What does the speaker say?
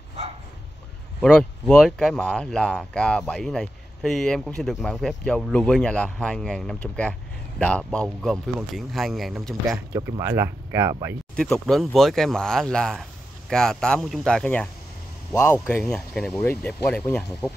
Và rồi với cái mã là K7 này thì em cũng xin được mạng phép giao lưu với nhà là 2500k, đã bao gồm phí vận chuyển 2500k cho cái mã là K7. Tiếp tục đến với cái mã là K8 của chúng ta cả nhà. Quá ok cả nhà, cái này bộ đấy đẹp quá đẹp cả nhà, một phút.